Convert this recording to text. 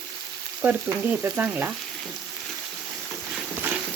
परतून घ्यायचा चांगला.